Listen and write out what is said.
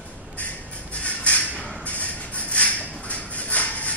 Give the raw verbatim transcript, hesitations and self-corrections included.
(no speech)